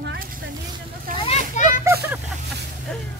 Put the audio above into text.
Ay, esta niña no sabe.